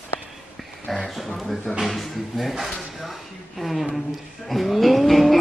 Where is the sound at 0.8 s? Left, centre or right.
Centre.